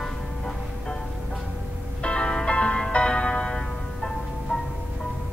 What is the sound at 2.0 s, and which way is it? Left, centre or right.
Music, centre.